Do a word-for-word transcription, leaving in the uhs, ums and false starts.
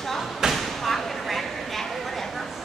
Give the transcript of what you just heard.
Pocket around your neck, whatever.